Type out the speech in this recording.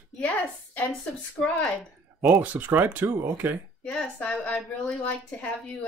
Yes, and subscribe. Oh, subscribe too. Okay. Yes, I'd really like to have you.